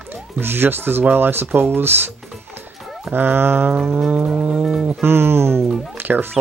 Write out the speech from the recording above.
just as well, I suppose. Careful.